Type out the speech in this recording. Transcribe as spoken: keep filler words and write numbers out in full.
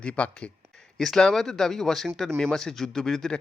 দ্বিপাক্ষিক। ইসলামাবাদের দাবি, ওয়াশিংটন মে মাসে যুদ্ধবিরতির।